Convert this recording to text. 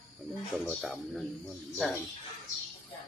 มันต้องเอาตามนั้นมันบ่